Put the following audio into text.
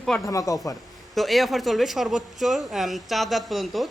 ধামাকা অফার। তো এই অফার চলবে সর্বোচ্চ চাঁদ রাত পর্যন্ত।